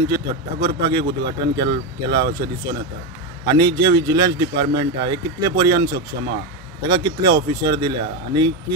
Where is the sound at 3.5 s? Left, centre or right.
Centre.